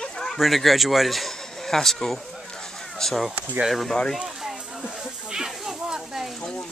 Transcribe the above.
Brenda graduated high school, so we got everybody.